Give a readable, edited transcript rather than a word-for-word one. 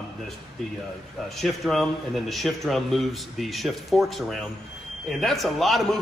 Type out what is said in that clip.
shift drum, and then the shift drum moves the shift forks around. And that's a lot of moving.